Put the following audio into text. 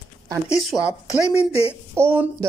And ISWAP, claiming they own the